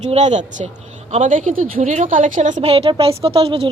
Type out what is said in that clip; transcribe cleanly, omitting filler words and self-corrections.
জুড়া যাচ্ছে। আমাদের কিন্তু ঝুড়িরও কালেকশন আছে। ভাই, এটার প্রাইস কত আসবে?